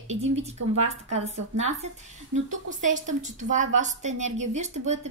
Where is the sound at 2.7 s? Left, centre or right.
Right.